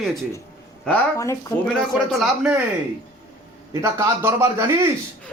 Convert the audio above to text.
নিয়েছে। হ্যাঁ, অভিনয় করে তো লাভ নেই। এটা কার দরবার জানিস?